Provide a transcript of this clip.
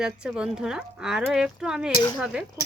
যাচ্ছে বন্ধুরা। আরও একটু আমি এইভাবে খুব